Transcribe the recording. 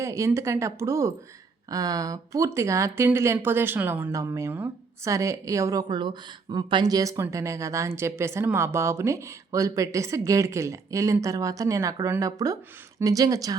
ఎందుకంటే అప్పుడు పూర్తిగా తిండి లేని పొజిషన్లో ఉండం మేము. సరే ఎవరో ఒకళ్ళు పని చేసుకుంటేనే కదా అని చెప్పేసి అని మా బాబుని వదిలిపెట్టేసి గేటుకి వెళ్ళా. వెళ్ళిన తర్వాత నేను అక్కడ ఉన్నప్పుడు నిజంగా.